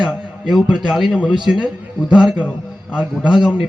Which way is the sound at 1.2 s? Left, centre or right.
Centre.